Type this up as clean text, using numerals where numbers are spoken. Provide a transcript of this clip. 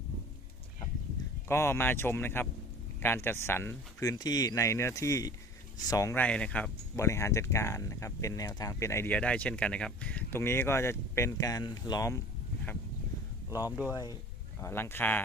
ครับ ก็มาชมนะครับการจัดสรรพื้นที่ในเนื้อที่ 2 ไร่นะครับ บริหารจัดการนะครับ เป็นแนวทางเป็นไอเดียได้เช่นกันนะครับ ตรงนี้ก็จะเป็นการล้อมครับ ล้อมด้วย หลังคา